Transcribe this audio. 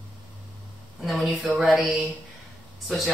And then when you feel ready, switch it.